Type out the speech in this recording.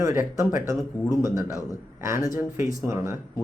രക്തം പെട്ടെന്ന് കൂടുമ്പോൾ എന്തുണ്ടാവുന്നത്? ആനജൻ ഫേസ് എന്ന് പറഞ്ഞാൽ